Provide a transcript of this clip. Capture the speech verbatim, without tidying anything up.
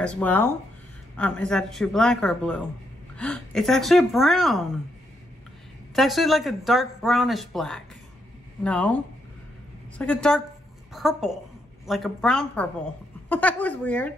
As well. Um, is that a true black or a blue? It's actually a brown. It's actually like a dark brownish black. No, it's like a dark purple, like a brown purple. That was weird.